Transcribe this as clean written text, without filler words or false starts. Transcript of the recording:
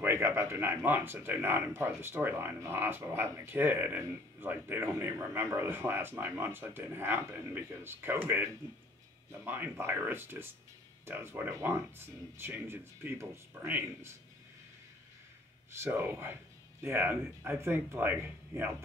Wake up after 9 months that they're not in part of the storyline in the hospital having a kid, and like they don't even remember the last 9 months that didn't happen because COVID, the mind virus, just does what it wants and changes people's brains. So, yeah, I think like, you know,